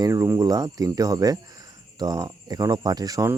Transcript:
Main রুমগুলা তিনটে হবে। তো এখনও পার্টিশন।